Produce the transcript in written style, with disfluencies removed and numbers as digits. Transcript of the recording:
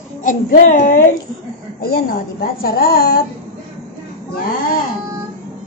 And girl. Ayan o, di ba? Sarap. Yan.